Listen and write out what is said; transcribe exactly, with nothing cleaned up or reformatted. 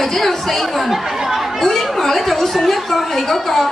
仔有四份，古英華咧就會送一個係嗰個。